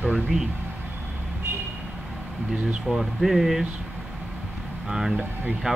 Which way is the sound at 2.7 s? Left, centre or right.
Centre.